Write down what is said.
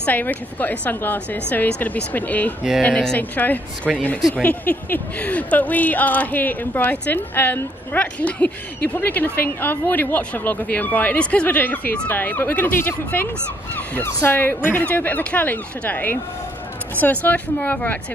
Say Richard forgot his sunglasses, so he's going to be squinty in this intro. Squinty McSquint. But we are here in Brighton. We're actually, you're probably going to think I've already watched a vlog of you in Brighton. It's because we're doing a few today, but we're going to do different things. Yes. So we're going to do a bit of a challenge today. So aside from our other activities,